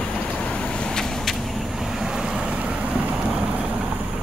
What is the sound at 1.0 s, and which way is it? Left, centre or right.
Vehicle, centre.